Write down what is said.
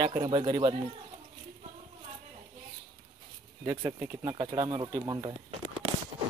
क्या करें भाई गरीब आदमी। देख सकते हैं कितना कचरा में रोटी बन रहा है।